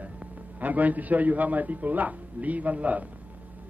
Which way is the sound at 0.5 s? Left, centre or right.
Right.